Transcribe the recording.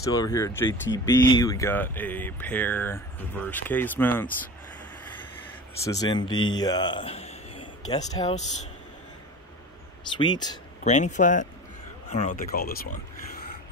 Still over here at JTB, we got a pair reverse casements. This is in the guest house, suite, granny flat. I don't know what they call this one.